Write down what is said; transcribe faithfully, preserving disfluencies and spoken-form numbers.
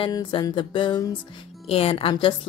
And the bones, and I'm just